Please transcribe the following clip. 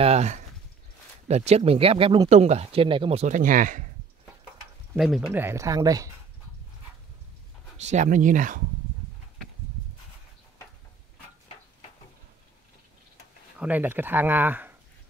Đợt trước mình ghép lung tung cả. Trên này có một số thanh hà. Đây mình vẫn để cái thang đây. Xem nó như thế nào. Hôm nay đặt cái thang.